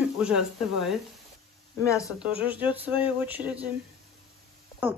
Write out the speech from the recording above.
Уже остывает. Мясо тоже ждет своей очереди.